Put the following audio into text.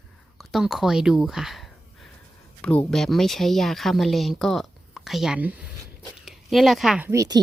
ก็ต้องคอยดูค่ะ ปลูกแบบไม่ใช้ยาฆ่าแมลงก็ขยัน นี่แหละค่ะ วิถี